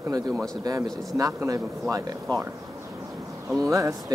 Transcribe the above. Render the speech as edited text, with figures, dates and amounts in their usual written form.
Gonna do much damage. It's not gonna even fly that far. Unless